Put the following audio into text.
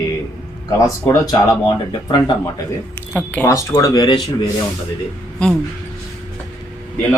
Colours కూడా చాలా బాగుంటాయి, డిఫరెంట్ అన్నమాట ఇది. కాస్ట్ కూడా వేరియేషన్ వేరే ఉంటుంది ఇది. దీనిలో.